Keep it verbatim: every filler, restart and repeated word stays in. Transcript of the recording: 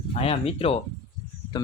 અહીંયા મિત્રો.